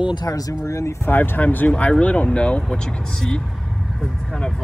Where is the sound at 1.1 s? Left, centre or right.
Left.